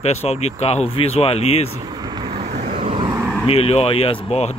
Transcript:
Pessoal de carro visualize melhor aí as bordas.